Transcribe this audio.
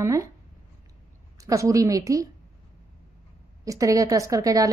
हमें कसूरी मेथी इस तरीके क्रश करके डालें।